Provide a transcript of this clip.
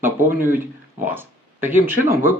наповнюють вас. Таким чином, ви